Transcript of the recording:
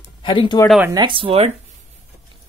Heading toward our next word.